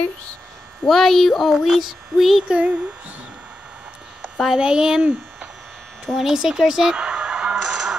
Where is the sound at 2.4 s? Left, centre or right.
Right.